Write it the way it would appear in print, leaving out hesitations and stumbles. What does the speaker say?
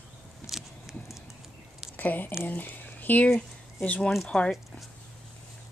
Okay, and here is one part.